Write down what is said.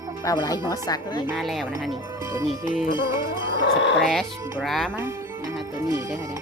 เป่าไหลหัวสักเลยมาแล้วนะคะนี่ตัวนี้คือ Splash Brahma นะคะตัวนี้เด้อค่ะเนี่ย